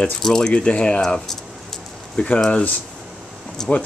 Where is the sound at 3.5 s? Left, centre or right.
Centre.